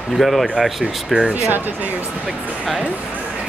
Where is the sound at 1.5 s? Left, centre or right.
Right.